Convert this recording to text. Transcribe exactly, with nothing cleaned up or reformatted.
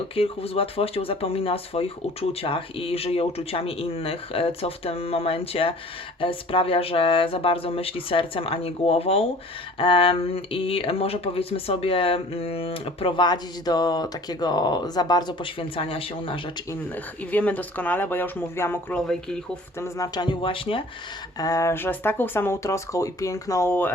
Kielichów z łatwością zapomina o swoich uczuciach i żyje uczuciami innych, co w tym momencie sprawia, że za bardzo myśli sercem, a nie głową i może, powiedzmy sobie, prowadzić do takiego za bardzo poświęcania się na rzecz innych. I wiemy doskonale, bo ja już mówiłam o Królowej Kielichów w tym znaczeniu właśnie, że z taką samą troską i piękną